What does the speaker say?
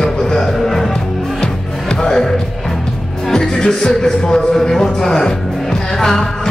Up with that. All right. You can just sing this chorus with me one time. And I'm